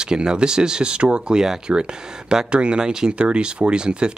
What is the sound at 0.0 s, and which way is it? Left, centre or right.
Speech, centre.